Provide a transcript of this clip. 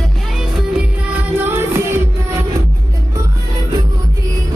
Ударяешь номера, но сильно, так больно в груди.